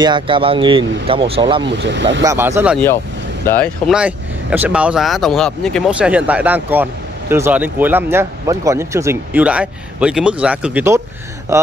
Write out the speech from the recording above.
K3000, K165 đã bán rất là nhiều. Đấy, hôm nay em sẽ báo giá tổng hợp những cái mẫu xe hiện tại đang còn từ giờ đến cuối năm nhé. Vẫn còn những chương trình ưu đãi với cái mức giá cực kỳ tốt.